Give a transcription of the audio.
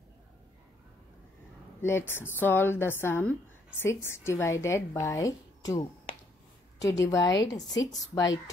Let's solve the sum 6 divided by 2. To divide 6 by